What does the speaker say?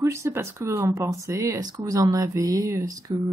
Je sais pas ce que vous en pensez, est-ce que vous en avez, est-ce que